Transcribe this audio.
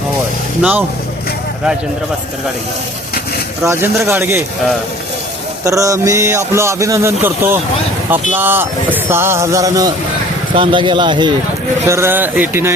नाव? राजेंद्र भास्कर गाडगे. राजेंद्र गाडगे. तर मी आपलं अभिनंदन करतो. आपला 6,000नं कांदा गेला आहे. तर 89.